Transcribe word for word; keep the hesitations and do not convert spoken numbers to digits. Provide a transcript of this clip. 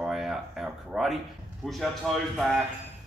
Out our karate. Push our toes back.